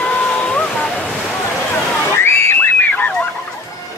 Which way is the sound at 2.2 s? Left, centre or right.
Left.